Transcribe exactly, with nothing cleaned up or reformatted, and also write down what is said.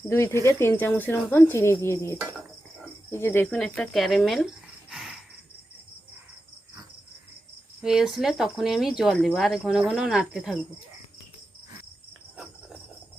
দুই থেকে তিন চামচের মতন চিনি দিয়ে দিয়েছি। এই যে দেখুন, একটা ক্যারামেল হয়ে আসলে তখনই আমি জল দেবো, আর ঘন ঘন নাড়তে থাকবো।